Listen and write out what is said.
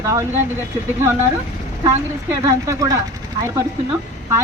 రాహుల్ గాంధీ గారు సిద్ధంగా ఉన్నారు. కాంగ్రెస్ కేడర్ అంతా కూడా ఆయన పరుస్తున్నాం.